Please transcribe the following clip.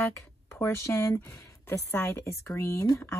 Portion. This side is green.